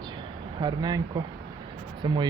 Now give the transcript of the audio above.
Гарненько. Це мої.